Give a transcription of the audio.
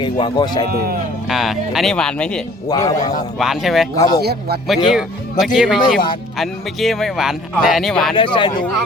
หวานก็ใส่ดู อันนี้หวานไหมพี่ หวานหวาน หวานใช่ไหม ครับผม เมื่อกี้ไปชิม อันเมื่อกี้ไม่หวาน แต่อันนี้หวาน ใส่หนู